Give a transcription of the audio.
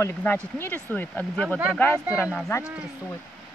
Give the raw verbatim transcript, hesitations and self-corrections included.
Значит, не рисует, а где вот другая да, да, да, сторона, значит, рисует.